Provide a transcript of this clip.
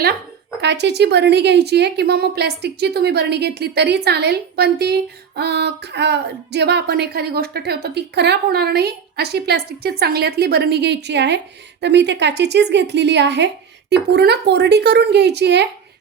काचेची बरणी घ्यायची आहे किंवा मग प्लॅस्टिकची तुम्ही बरणी घेतली तरी चालेल, पण ती जेव्हा आपण एखादी गोष्ट ठेवतो ती खराब होणार नाही अशी प्लॅस्टिकची चांगल्यातली बरणी घ्यायची आहे. तर मी ते काचेचीच घेतलेली आहे. ती पूर्ण कोरडी करून घ्यायची आहे.